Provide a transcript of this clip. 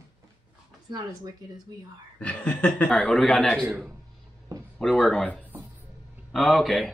It's not as wicked as we are. All right, what do we got next? What are we working with? Oh, okay.